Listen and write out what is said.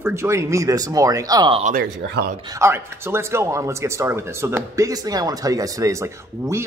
For joining me this morning. Oh, there's your hug. All right, so let's go on. Let's get started with this. So the biggest thing I want to tell you guys today is like we